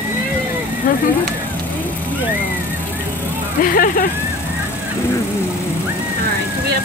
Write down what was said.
Thank you. All right, do we have